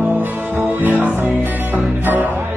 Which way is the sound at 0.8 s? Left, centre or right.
Right.